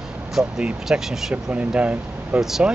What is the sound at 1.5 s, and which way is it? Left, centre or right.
Speech, centre.